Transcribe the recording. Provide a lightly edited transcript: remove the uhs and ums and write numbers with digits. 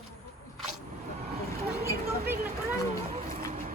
Tubig na kulang.